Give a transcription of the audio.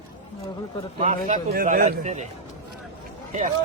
মাছটা খুব জ্বালাচ্ছে রে।